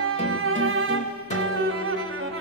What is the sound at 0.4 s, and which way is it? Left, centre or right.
Music, right.